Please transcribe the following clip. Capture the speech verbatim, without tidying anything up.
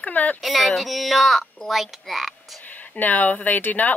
Come up. And so. I did not like that. No, they do not.